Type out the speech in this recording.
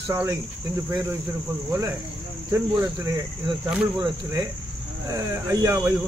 சாலை என்று பெயர் வைத்திருப்பது போல தென்புலத்திலே, இந்த தமிழ் புலத்திலே ஐயா வைகுண்ட.